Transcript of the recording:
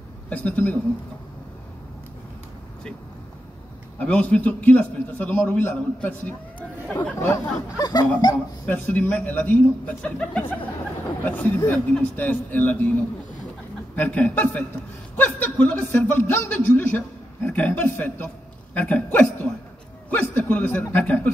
Hai spento il microfono? No. Sì. Abbiamo spento. Chi l'ha spento? È stato Mauro Villata, quel pezzo di. No. Prova, prova. Pezzo di me è latino, pezzo di me di Mustest è latino. Perché? Perfetto. Questo è quello che serve al grande Giulio Cesare. Perché? Perfetto. Perché? Questo è. Questo è quello che serve. Perché?